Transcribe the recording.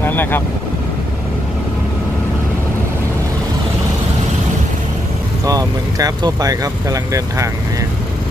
นั้นนะครับ ก็เหมือนแกร็บทั่วไปครับกำลังเดินทางนะฮะ